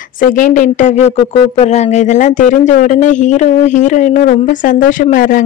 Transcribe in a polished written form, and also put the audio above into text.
Second இன்டர்வியூக்கு கூப்பிடுறாங்க. இதெல்லாம் தெரிஞ்ச உடனே ஹீரோவும் ஹீரோயினும் ரொம்ப சந்தோஷமாயிடுறாங்க.